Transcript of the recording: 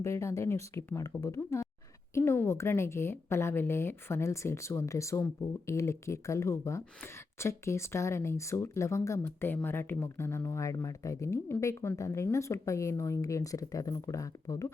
ಬೇಡ ಅಂದರೆ ನೀವು ಸ್ಕಿಪ್ ಮಾಡ್ಕೋಬೋದು. ಇನ್ನು ಒಗ್ಗರಣೆಗೆ ಪಲಾವ್ ಎಲೆ, ಫನೆಲ್ ಸೀಡ್ಸು ಅಂದರೆ ಸೋಂಪು, ಏಲಕ್ಕಿ, ಕಲ್ಹೂವ, ಚಕ್ಕೆ, ಸ್ಟಾರ್ ಅನೈಸು, ಲವಂಗ ಮತ್ತು ಮರಾಠಿ ಮೊಗ್ಗನ್ನ ನಾನು ಆ್ಯಡ್ ಮಾಡ್ತಾಯಿದ್ದೀನಿ. ಬೇಕು ಅಂತ ಅಂದರೆ ಇನ್ನೂ ಸ್ವಲ್ಪ ಏನು ಇಂಗ್ರೀಡಿಯೆಂಟ್ಸ್ ಇರುತ್ತೆ ಅದನ್ನು ಕೂಡ ಹಾಕ್ಬೋದು.